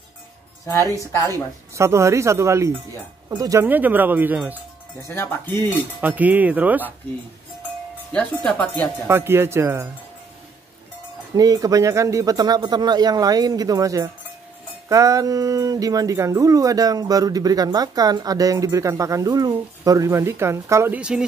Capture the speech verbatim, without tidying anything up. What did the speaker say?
Sehari sekali, Mas. Satu hari satu kali. Iya. Untuk jamnya jam berapa biasanya, Mas? Biasanya pagi. Pagi, terus? Pagi. Ya sudah pagi aja. Pagi aja. Ini kebanyakan di peternak-peternak yang lain gitu, Mas ya. Kan dimandikan dulu kadang baru diberikan makan, ada yang diberikan pakan dulu baru dimandikan. Kalau di sini